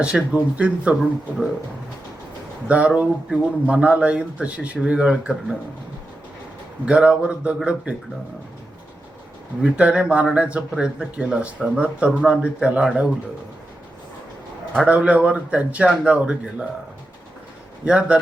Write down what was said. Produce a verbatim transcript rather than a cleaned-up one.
असे दोन तीन तरुण पोरं दारू पिऊन मनाला येईल तशी शिवीगाळ करणं, घरावर दगडं फेकणं, विटाने मारण्याचा प्रयत्न केला असताना तरुणांनी त्याला अडवलं. अडवल्यावर त्यांच्या अंगावर गेला. या.